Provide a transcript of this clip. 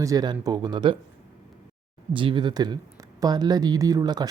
ചേരാൻ പോകുന്നത്. ജീവിതത്തിൽ പല രീതിയിലുള്ള.